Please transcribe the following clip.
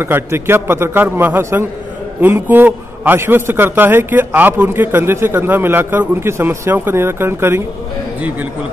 काटते। क्या पत्रकार महासंघ उनको आश्वस्त करता है कि आप उनके कंधे से कंधा मिलाकर उनकी समस्याओं का निराकरण करेंगे? जी बिल्कुल।